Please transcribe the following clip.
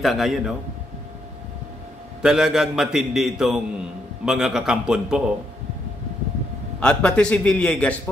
Ngayon, no? Talagang matindi itong mga Kakampink po. Oh. At pati si Villegas po.